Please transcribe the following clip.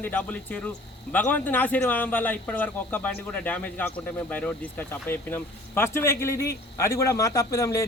డబ్బులు ఇచ్చారు. భగవంతుని ఆశీర్వాదం వల్ల ఇప్పటి వరకు ఒక్క బండి కూడా డ్యామేజ్ కాకుండా మేము బై రోడ్ తీసుకొచ్చి అప్పచెప్పినాం. ఫస్ట్ వెహికల్ ఇది, అది కూడా మా తప్పిదం లేదు.